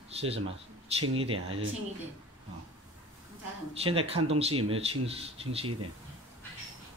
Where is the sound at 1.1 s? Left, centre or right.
Centre.